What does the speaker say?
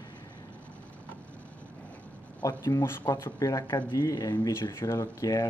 Optimus 4x HD è invece il fiore all'occhiello.